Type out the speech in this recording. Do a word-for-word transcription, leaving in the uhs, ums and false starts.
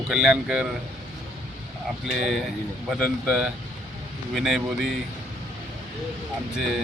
कल्याणकर, आपले भदंत विनय बोधी, आमचे.